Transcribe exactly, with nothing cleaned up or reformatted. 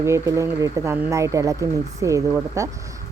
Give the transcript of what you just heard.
കറിവേപ്പിലയും കൂടി ഇട്ട് നന്നായിട്ട് ഇളക്കി മിക്സ് ചെയ്ത് കൊടുത്താൽ.